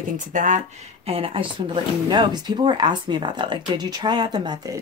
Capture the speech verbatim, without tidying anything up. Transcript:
To that, and I just wanted to let you know because people were asking me about that, like, did you try out the method?